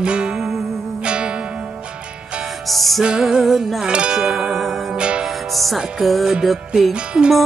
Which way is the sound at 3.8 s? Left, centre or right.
Right.